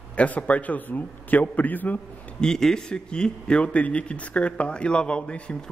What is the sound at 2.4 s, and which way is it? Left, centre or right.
A man's voice, centre.